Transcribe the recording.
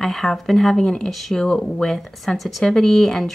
I have been having an issue with sensitivity and